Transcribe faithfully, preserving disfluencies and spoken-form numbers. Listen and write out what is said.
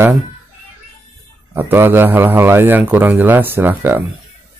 Atau ada hal-hal lain yang kurang jelas, silahkan.